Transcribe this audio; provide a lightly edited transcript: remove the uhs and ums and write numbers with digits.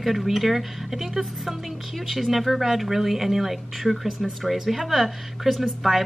Good reader. I think this is something cute. She's never read really any like true Christmas stories. We have a Christmas Bible.